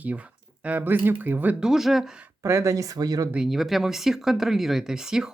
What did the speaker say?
Близнюки, ви дуже предані своїй родині. Ви прямо всіх контролюєте, всіх.